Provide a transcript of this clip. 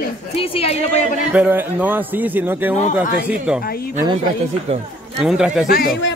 Sí, sí, ahí lo voy a poner. Pero no así, sino que en un trastecito. Ahí, en un trastecito. En un trastecito.